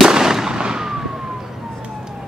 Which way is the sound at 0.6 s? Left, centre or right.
Right.